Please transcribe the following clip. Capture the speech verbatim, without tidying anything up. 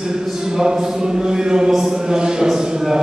Sud apostolom mirom ostavljam vas.